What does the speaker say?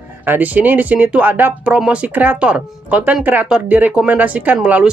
Nah, di sini tuh ada promosi kreator. Konten kreator direkomendasikan melalui